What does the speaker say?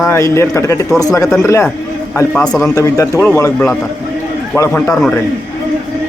ಇಲ್ಲಿ ಏನು ಕಟ್ಕಟ್ಟಿ ತೋರಿಸ್ಲಾಕತ್ತನ್ರಲ್ಲ, ಅಲ್ಲಿ ಪಾಸ್ ಆದಂಥ ವಿದ್ಯಾರ್ಥಿಗಳು ಒಳಗೆ ಬೀಳತ್ತಾರ, ಒಳಗೆ ಹೊಂಟಾರ ನೋಡ್ರಿ ಅಲ್ಲಿ.